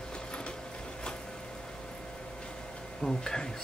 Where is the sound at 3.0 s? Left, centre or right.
Centre.